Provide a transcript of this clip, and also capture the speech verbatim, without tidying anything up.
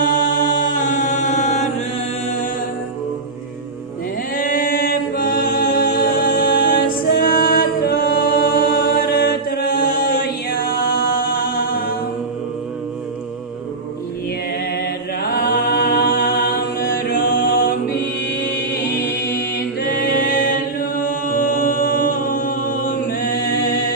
Nepăsător trăiam, eram robii de lume.